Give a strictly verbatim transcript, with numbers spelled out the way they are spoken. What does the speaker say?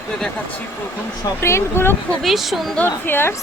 দেখাচ্ছি প্রথম সব। প্রিন্টগুলো খুবই সুন্দর ভিউয়ার্স।